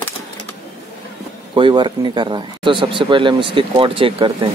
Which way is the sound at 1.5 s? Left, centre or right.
Centre.